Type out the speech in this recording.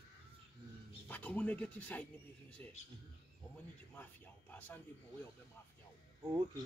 But ɔmo negative side ne bi nso sɛ ɔmo ani gye mafia ho paa. Sunday bɔ wɔyɛ ɔbɛ mafia o. Oh, okay.